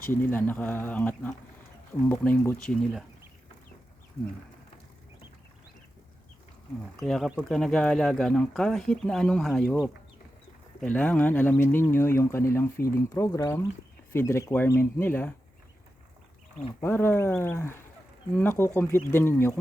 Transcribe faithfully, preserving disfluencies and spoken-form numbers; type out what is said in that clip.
Nila, nakaangat na, umbok na yung butchi nila. Hmm. Oh, kaya kapag ka nag-aalaga ng kahit na anong hayop, kailangan alamin ninyo yung kanilang feeding program, feed requirement nila, oh, para nakukompute din ninyo.